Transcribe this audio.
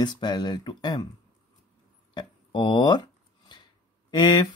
Is parallel to M, or if